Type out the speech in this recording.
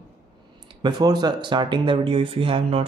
Before starting the video, if you have not